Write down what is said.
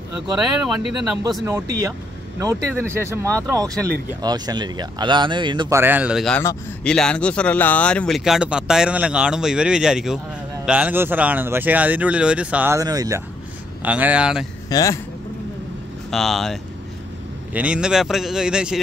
കുറേ വണ്ടീന്റെ numbers not ചെയ്യുക, not ചെയ്തതിന് ശേഷം മാത്രം ഓപ്ഷനിലിരിക്കുക. ഓപ്ഷനിലിരിക്കുക. അതാണ് വീണ്ടും പറയാനുള്ളത്. കാരണം ഈ ലാൻഡ് ക്രൂസർ എല്ലാം ആരും വിളിക്കാണ്ട് 10,000 എല്ലാം കാണുമ്പോൾ ഇവർ വിചാരിക്കും ലാൻഡ് ക്രൂസർ ആണെന്ന്. പക്ഷേ അതിന്റെ ഉള്ളിൽ ഒരു സാധനവും ഇല്ല. അങ്ങനെയാണ്. ആ, ഇനി ഇന്ന് പേപ്പർ ഇത്.